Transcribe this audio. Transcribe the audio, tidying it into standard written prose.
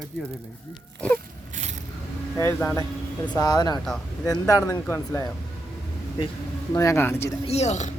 ഏതാണ്ടേ ഒരു സാധനം കേട്ടോ. ഇതെന്താണെന്ന് നിങ്ങൾക്ക് മനസ്സിലായോ? എന്നാ ഞാൻ കാണിച്ചത്. അയ്യോ.